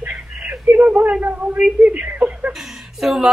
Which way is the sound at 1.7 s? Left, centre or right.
Right.